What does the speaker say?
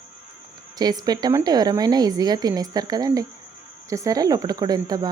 చేసి పెట్టామంటే ఎవరమైనా ఈజీగా తినేస్తారు కదండి. చూసారా లోపల కూడా ఎంత బాగా.